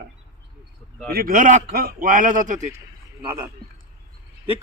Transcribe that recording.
म्हणजे घर अख्खं व्हायला जातं ते नादात. ते.